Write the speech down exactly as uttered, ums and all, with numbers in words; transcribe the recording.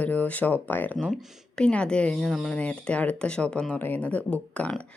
ഒരു ഷോപ്പായിരുന്നു. പിന്നെ അത് കഴിഞ്ഞ് നമ്മൾ നേരത്തെ അടുത്ത ഷോപ്പെന്ന് പറയുന്നത് ബുക്കാണ്.